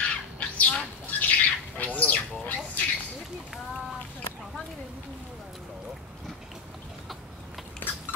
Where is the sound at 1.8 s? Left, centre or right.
Left.